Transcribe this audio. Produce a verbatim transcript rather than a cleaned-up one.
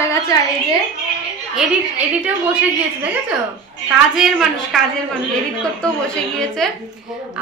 গেছে। আর এই যে এডিট এডিটেও বসে গিয়েছে, দেখেছো? কাজের মানুষ, কাজের মানুষ, এডিট করতেও বসে গিয়েছে।